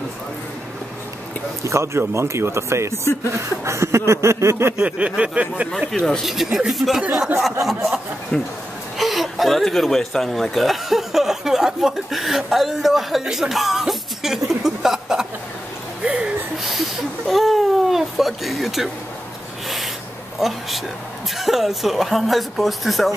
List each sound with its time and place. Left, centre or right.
1.6 s a sound: right
3.3 s a sound: right
4.8 s a sound: right
5.9 s speech: centre
6.2 s a woman's voice: centre
8.3 s speech: left
8.9 s speech: centre
16.5 s a woman's voice: centre
20.3 s a woman's voice: centre